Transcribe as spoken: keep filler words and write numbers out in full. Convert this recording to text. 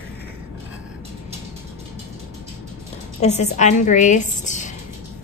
This is ungreased.